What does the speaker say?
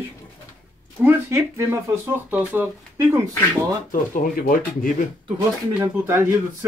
Gut hebt, wenn man versucht, da so eine Biegung zu machen. Du hast doch einen gewaltigen Hebel. Du hast nämlich einen brutalen Hebel.